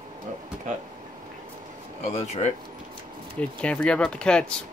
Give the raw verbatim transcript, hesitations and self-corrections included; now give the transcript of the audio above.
Oh, cut. Oh, that's right. You can't forget about the cuts.